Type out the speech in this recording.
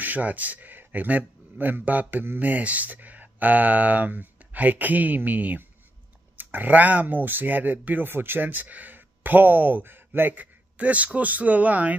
Shots. Like Mbappe missed. Hakimi, Ramos, he had a beautiful chance. Paul, like this close to the line.